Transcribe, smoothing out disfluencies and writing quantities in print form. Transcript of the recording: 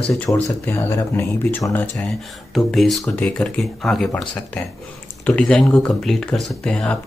से छोड़ सकते हैं, अगर आप नहीं भी छोड़ना चाहें तो बेस को दे करके आगे बढ़ सकते हैं। तो डिज़ाइन को कंप्लीट कर सकते हैं आप।